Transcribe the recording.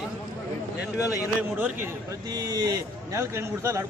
2023 వరకు ప్రతి నెలకు 2-3 సార్లు.